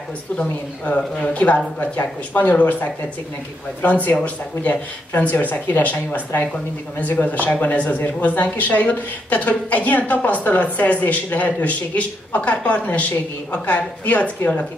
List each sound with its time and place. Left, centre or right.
0.4 s speech: left